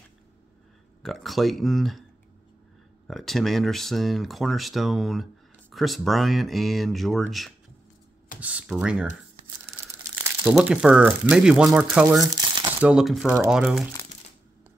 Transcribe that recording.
Got Clayton, got Tim Anderson, Cornerstone, Kris Bryant, and George Springer. So looking for maybe one more color. Still looking for our auto.